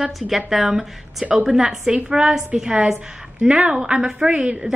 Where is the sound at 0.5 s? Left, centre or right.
Centre.